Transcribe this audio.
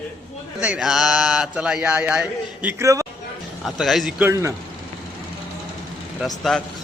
नाही हा, चला या या इकडं बघ. आता काहीच इकडनं रस्ता.